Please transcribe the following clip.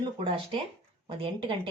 ಕೂಡ ಅಷ್ಟೇ ಒಂದು 8 ಗಂಟೆ.